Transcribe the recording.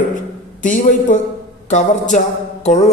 തീവയ്പ്, കവർച്ച, കൊള്ള.